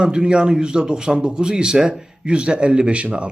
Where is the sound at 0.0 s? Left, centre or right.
Right.